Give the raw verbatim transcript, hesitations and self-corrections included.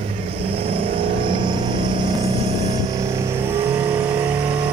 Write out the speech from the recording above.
(no speech)